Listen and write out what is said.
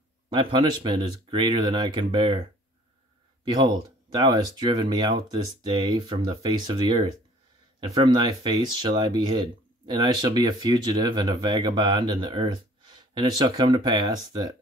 My punishment is greater than I can bear. Behold, thou hast driven me out this day from the face of the earth, and from thy face shall I be hid, and I shall be a fugitive and a vagabond in the earth. And it shall come to pass that